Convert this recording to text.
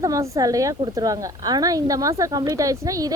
மாதம் சேலரியாக கொடுத்துருவாங்க. ஆனால் இந்த மாதம் கம்ப்ளீட் ஆயிடுச்சுன்னா இதே.